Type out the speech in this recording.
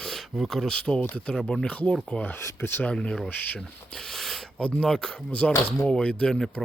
Використовувати треба не хлорку, а спеціальний розчин. Однак зараз мова йде не про